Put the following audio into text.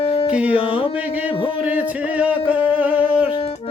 কি আবেগে ভরেছে আকাশ।